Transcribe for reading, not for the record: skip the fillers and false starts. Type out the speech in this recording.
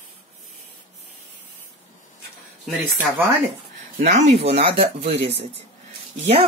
Нарисовали, нам его надо вырезать. Я